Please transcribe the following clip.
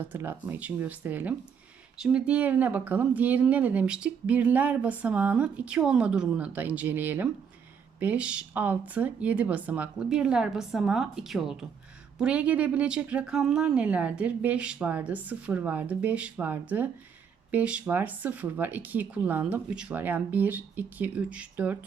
Hatırlatma için gösterelim. Şimdi diğerine bakalım. Diğerinde ne demiştik? Birler basamağının 2 olma durumunu da inceleyelim. 5, 6, 7 basamaklı. Birler basamağı 2 oldu. Buraya gelebilecek rakamlar nelerdir? 5 vardı, 0 vardı, 5 vardı, 5 var, 0 var. 2'yi kullandım, 3 var. Yani 1, 2, 3, 4,